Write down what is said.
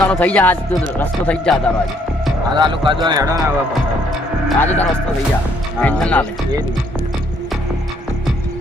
તારો થઈ જા, આજ તો રસ્તો થઈ જ જા તારો આજે. હા, આલુ કાદો હેડો ને હવે પછી. આજે તારો રસ્તો થઈ જા, ટેન્શન ના લે. એ જ ને.